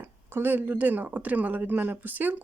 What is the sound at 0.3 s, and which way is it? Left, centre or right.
Speech, right.